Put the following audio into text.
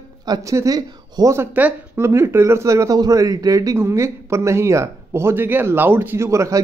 अच्छे थे। हो सकता है मतलब मुझे ट्रेलर से लग रहा था वो थोड़ा इरिटेटिंग होंगे, पर नहीं यार, बहुत जगह लाउड चीज़ों को रखा।